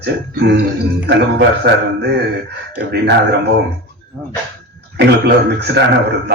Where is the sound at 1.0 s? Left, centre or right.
Right.